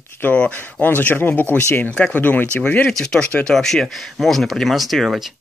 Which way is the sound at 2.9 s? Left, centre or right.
Centre.